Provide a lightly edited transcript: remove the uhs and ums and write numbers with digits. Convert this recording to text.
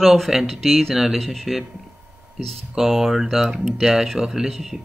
Of entities in a relationship is called the dash of relationship.